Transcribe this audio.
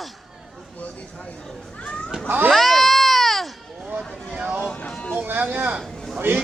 เออ โอ้ยเหนียวลงแล้วเนี่ยเอาอีก